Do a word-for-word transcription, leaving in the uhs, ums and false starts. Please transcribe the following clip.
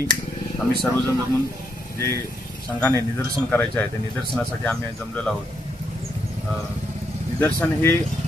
आम्ही सर्वजण जमून जे संघाने निदर्शन करायचे आहे, त्या निदर्शनासाठी आम्ही जमलेलो आहोत. अ, निदर्शन हे.